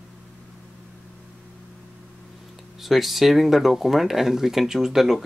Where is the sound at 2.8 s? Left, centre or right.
Centre.